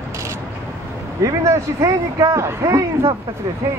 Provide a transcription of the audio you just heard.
예빈 아저씨 새해니까 새해 인사 부탁드려요. 새해.